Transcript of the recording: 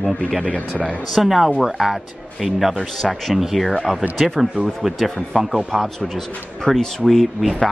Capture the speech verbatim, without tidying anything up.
Won't be getting it today. So now we're at another section here of a different booth with different Funko Pops, which is pretty sweet. We found